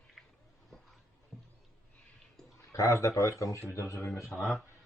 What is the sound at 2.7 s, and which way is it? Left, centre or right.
Speech, left.